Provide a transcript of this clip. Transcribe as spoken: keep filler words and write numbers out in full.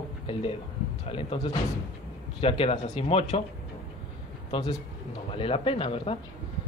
el dedo, ¿sale? Entonces pues ya quedas así mocho, entonces no vale la pena, ¿verdad?